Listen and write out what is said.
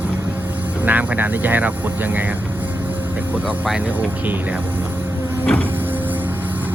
น้ำขนาดนี้จะให้เราขุดยังไงครับ แต่ขุดออกไปนี่โอเคเลยครับผมเนาะ